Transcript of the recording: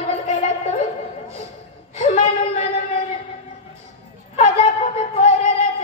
काय लागतं? मानून मानून मेरे. हजार खूप पोयरे.